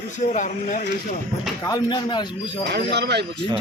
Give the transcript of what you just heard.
ஒரு அரை மணி நேரம் கழிச்சு, 10 கால் மணி நேரம் மேலே மூச்சு.